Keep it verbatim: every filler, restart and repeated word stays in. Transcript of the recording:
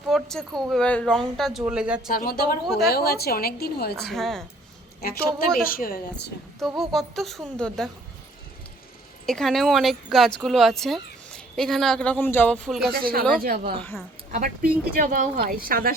পড়ছে খুব, এবার রংটা জ্বলে যাচ্ছে। তার মধ্যে আবার হয়েও গেছে, অনেক দিন হয়েছে। হ্যাঁ, এক সপ্তাহ বেশি হয়ে গেছে, তবুও কত সুন্দর দেখো। এখানেও অনেক গাছগুলো আছে, এখানে একরকম জবা ফুল গাছ, এগুলো জবা, হ্যাঁ, আবার পিঙ্ক জবাও হয়, সাদা।